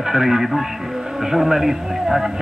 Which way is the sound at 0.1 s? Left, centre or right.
Centre.